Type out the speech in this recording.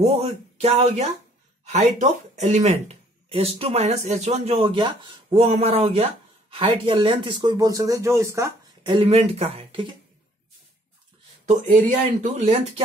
वो क्या हो गया, height of element. H2 minus H1 जो हो गया वो हमारा हो गया हाइट या लेंथ, इसको भी बोल सकते हैं, जो इसका एलिमेंट का है, ठीक है। तो area into length क्या।